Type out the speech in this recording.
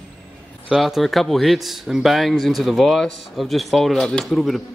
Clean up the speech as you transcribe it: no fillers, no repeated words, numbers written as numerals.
So after a couple hits and bangs into the vise, I've just folded up this little bit of